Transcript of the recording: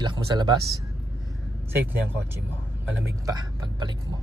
Lock mo sa labas. Safe na yung kotse mo. Malamig pa pagbalik mo.